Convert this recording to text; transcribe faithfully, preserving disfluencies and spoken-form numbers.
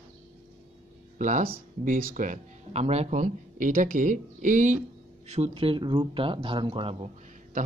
Plus B square. আমরা এখন এটাকে এই সূত্রের রূপটা ধারণ করাবো।